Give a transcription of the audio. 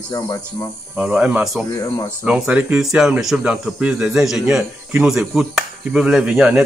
En bâtiment. Alors, un maçon. Oui, un maçon. Donc, ça veut dire que s'il y a un chef d'entreprise, des ingénieurs qui nous écoutent, qui peuvent les venir en aide.